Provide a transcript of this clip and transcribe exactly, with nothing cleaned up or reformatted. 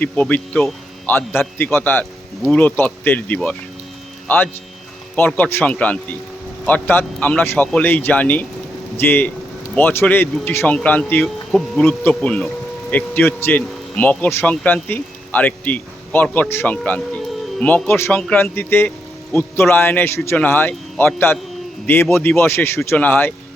পবিত্র আধ্যাত্মিকতার গূঢ় তত্ত্বের দিবস। আজ কর্কট সংক্রান্তি, অর্থাৎ আমরা সকলেই জানি যে বছরে দুটি সংক্রান্তি খুব গুরুত্বপূর্ণ। একটি হচ্ছে মকর সংক্রান্তি আর একটি কর্কট সংক্রান্তি। মকর সংক্রান্তিতে উত্তরায়ণের সূচনা হয়, অর্থাৎ দেব দিবসের সূচনা হয়।